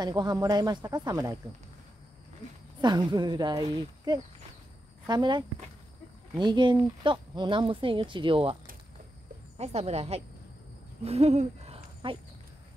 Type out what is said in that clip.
ご飯もらいましたか、侍くん。侍くん。侍。逃げんと、もう何もせんよ、治療は。はい、侍、はい。はい。